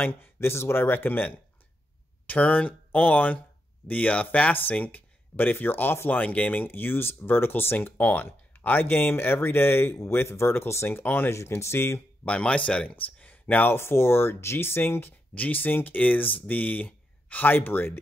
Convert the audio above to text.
This is what I recommend. Turn on the FastSync, but if you're offline gaming, use vertical sync on. I game every day with vertical sync on, as you can see by my settings. Now for G-Sync, G-Sync is the hybrid.